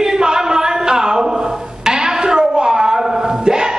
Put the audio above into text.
My mind out, after a while, that